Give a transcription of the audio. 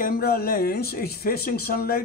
Camera lens is facing sunlight.